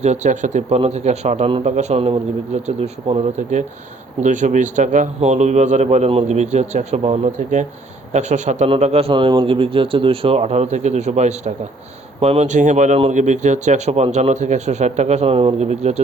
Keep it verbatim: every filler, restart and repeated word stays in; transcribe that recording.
হচ্ছে একশো তিপ্পান্ন থেকে একশো আটান্ন টাকা, সোনালী মুরগি বিক্রি হচ্ছে দুইশো পনেরো থেকে দুইশো বিশ টাকা। মৌলভীবাজারে ব্রয়লার মুরগি বিক্রি হচ্ছে একশো বাউন্ন থেকে একশো সাতান্ন টাকা, সোনালী মুরগি বিক্রি হচ্ছে দুইশো আঠারো থেকে দুইশো বাইশ টাকা। ময়মনসিংহে ব্রয়লার মুরগি বিক্রি হচ্ছে একশো পঞ্চান্ন থেকে একশো ষাট টাকা, সোনালী মুরগি বিক্রি হচ্ছে।